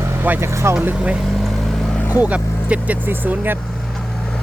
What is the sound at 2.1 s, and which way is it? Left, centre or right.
Speech, right.